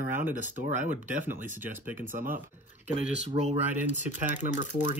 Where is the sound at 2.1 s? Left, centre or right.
Right.